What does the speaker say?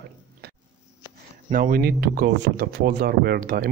Now we need to go to the folder where the